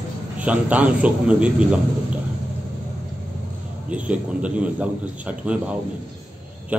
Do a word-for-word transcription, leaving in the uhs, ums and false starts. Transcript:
संतान सुख में भी विलंब होता है। जिसके कुंडली में लग्न छठवें भाव में।